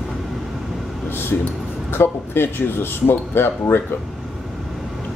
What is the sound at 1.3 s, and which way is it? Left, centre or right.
Speech, left.